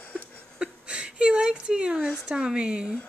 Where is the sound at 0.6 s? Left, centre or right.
Centre.